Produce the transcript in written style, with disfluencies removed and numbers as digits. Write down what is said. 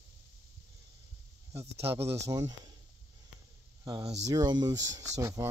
At the top of this one, zero moose so far.